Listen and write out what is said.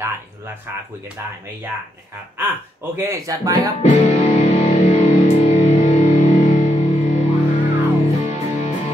ได้ราคาคุยกันได้ไม่ยากนะครับอ่ะโอเคจัดไปครับ